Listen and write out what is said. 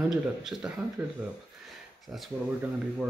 Just 100 of those. So that's what we're going to be working.